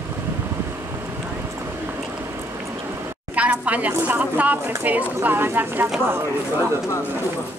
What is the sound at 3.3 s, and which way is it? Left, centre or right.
Speech, centre.